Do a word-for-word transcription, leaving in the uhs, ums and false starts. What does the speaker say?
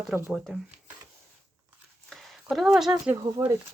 Роботи. Королева жезлів говорить.